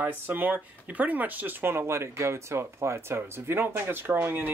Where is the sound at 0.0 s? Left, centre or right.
Right.